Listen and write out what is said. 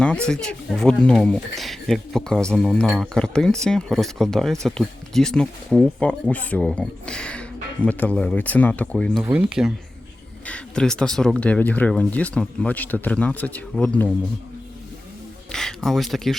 13 в одному. Як показано на картинці, розкладається тут дійсно купа усього. Металевий. Ціна такої новинки 349 гривень. Дійсно, бачите, 13 в одному. А ось такий.